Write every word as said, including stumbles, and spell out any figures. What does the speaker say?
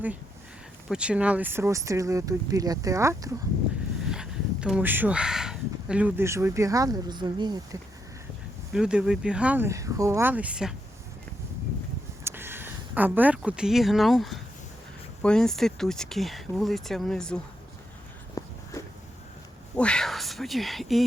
Починались розстріли тут біля театру, тому що люди ж вибігали, розумієте? Люди вибігали, ховалися. А Беркут їх гнав по Інститутській, вулиця внизу. Ой, господи, і